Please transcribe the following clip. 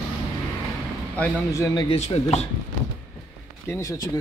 Aynanın üzerine geçmedir. Geniş açı.